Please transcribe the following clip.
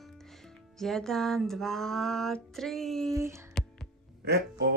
1, 2, 3. E,